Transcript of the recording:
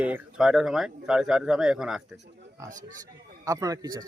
6টার সময়, 6:30টার সময় এখন আসতেছে। আচ্ছা আচ্ছা, আপনারা কি চাচ্ছেন?